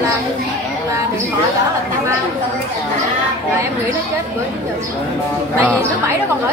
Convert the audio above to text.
Là điện thoại đó là thứ ba, là em nghĩ nó chết bữa chủ nhật. Tại vì thứ bảy nó còn gửi.